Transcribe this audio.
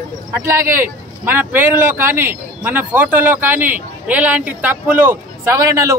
అట్లాగే మన పేరులో కానీ మన ఫోటోలో కానీ ఎలాంటి తప్పులు సవరణలు.